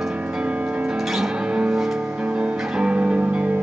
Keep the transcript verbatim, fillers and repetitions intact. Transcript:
(no speech)